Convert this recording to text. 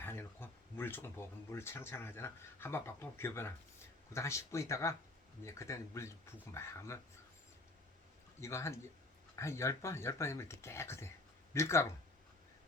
반 해놓고 물 조금 부고 물 차랑차랑 하잖아. 한번 빡빡 비워놔. 그다음 한 10분 있다가 이제 그때 물 붓고 막 하면 이거 한 10번, 10번 하면 이렇게 깨끗해. 밀가루.